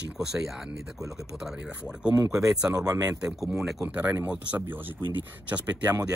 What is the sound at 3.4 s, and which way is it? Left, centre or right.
Speech, centre.